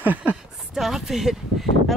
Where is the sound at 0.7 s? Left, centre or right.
Centre.